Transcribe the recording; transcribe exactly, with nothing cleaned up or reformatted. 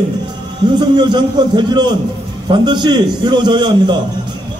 윤석열 정권 퇴진은 반드시 이루어져야 합니다.